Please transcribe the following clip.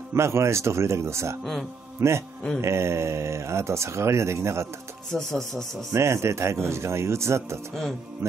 まあ、この間ちょっと触れたけどさ、ね、あなたは逆上がりができなかったと。そうそうそうそう。ね、で、体育の時間が憂鬱だったと。ね。